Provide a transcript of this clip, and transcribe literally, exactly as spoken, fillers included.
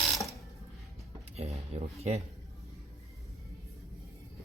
예, 이렇게.